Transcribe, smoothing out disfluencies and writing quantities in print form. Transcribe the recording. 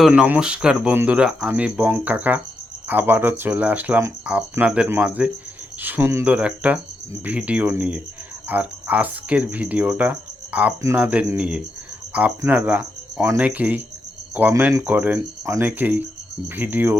তো নমস্কার বন্ধুরা, আমি বং কাকা আবারও চলে আসলাম আপনাদের মাঝে সুন্দর একটা ভিডিও নিয়ে। আর আজকের ভিডিওটা আপনাদের নিয়ে। আপনারা অনেকেই কমেন্ট করেন, অনেকেই ভিডিও।